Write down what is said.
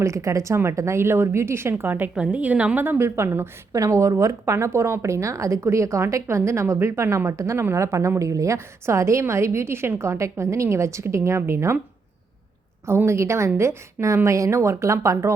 உங்களுக்கு கிடைச்சா மட்டும்தான். இல்லை ஒரு பியூட்டிஷியன் கான்டாக்ட் வந்து இது நம்ம தான் பில்ட் பண்ணணும். இப்போ நம்ம ஒரு ஒர்க் பண்ண போகிறோம் அப்படின்னா அதுக்குரிய கான்டாக்ட் வந்து நம்ம பில்ட் பண்ணால் மட்டும்தான் நம்மளால் பண்ண முடியும் இல்லையா? ஸோ அதே மாதிரி பியூட்டிஷியன் கான்டாக்ட் வந்து நீங்கள் வச்சுக்கிட்டீங்க அப்படின்னா அவங்கக்கிட்ட வந்து நம்ம என்ன ஒர்க்லாம் பண்ணுறோம்.